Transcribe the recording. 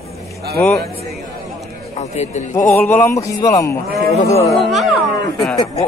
Bu 6-7 Bu o'g'il bolami, bu qiz bolami bu? Ha, bu.